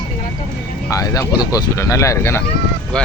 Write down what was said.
இதுதான் புது ஹாஸ்பிட்டல். நல்லா இருக்குண்ணா.